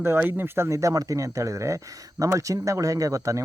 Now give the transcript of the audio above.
5 ನಿಮಿಷದಲ್ಲಿ ನಿದ್ದೆ ಮಾಡ್ತೀನಿ ಅಂತ ಹೇಳಿದರೆ ನಮ್ಮಲ್ಲಿ ಚಿಂತನೆಗಳು ಹೇಗೆ ಗೊತ್ತಾ? ನೀವು?